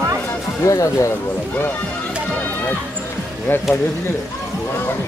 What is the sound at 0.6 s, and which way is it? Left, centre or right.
Speech, left.